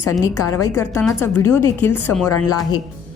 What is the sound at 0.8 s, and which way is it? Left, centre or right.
Speech, centre.